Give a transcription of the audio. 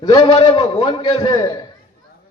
જો મારો ભગવાન કે છે.